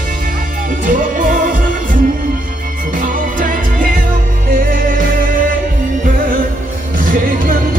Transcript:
Tot morgen vroeg, voor altijd heel even. Geef me.